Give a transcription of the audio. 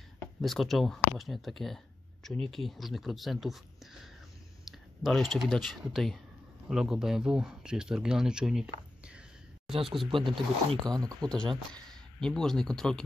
Wyskoczą właśnie takie czujniki różnych producentów. Dalej jeszcze widać tutaj logo BMW, czy jest to oryginalny czujnik. W związku z błędem tego czujnika na komputerze nie było żadnej kontrolki.